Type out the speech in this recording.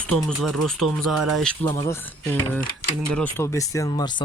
Rostov'umuz var. Rostov'umuza hala eş bulamadık. Elinde Rostov besleyen varsa.